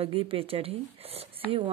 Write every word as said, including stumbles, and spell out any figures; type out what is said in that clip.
बग्गी पे चढ़ी। She.